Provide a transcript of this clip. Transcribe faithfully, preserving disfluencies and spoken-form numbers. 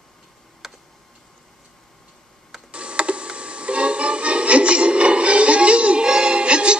はち、はち、はち。